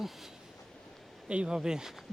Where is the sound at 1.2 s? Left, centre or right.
Right.